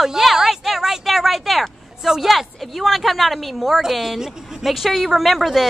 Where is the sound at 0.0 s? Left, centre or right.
Centre.